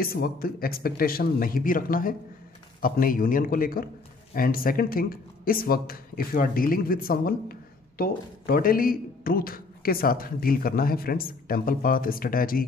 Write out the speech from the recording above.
इस वक्त एक्सपेक्टेशन नहीं भी रखना है अपने यूनियन को लेकर। And second thing, इस वक्त if you are dealing with someone तो टोटली ट्रूथ के साथ डील करना है friends. Temple path, strategy,